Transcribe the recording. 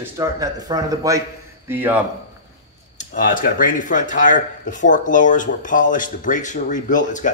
Starting at the front of the bike, it's got a brand new front tire. The fork lowers were polished. The brakes were rebuilt. It's got